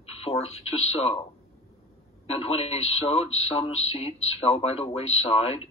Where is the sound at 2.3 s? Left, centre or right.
Left.